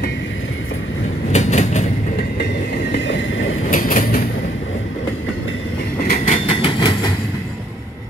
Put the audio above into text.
(no speech)